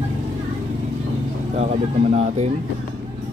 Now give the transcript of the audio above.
Kakabit naman natin.